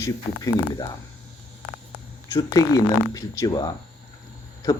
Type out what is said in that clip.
99평입니다. 주택이 있는 필지와